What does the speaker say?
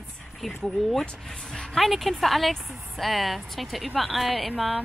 Viel Brot. Heineken für Alex, das trinkt er überall immer.